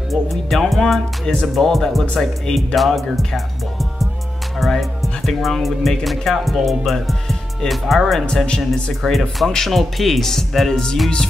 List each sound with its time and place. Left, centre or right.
0.1 s music: centre
1.2 s speech: centre
1.5 s music: centre
4.6 s music: centre